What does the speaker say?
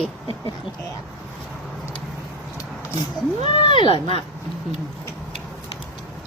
อร่อยมาก